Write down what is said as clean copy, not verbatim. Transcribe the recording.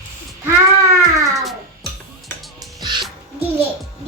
Pow. Dile.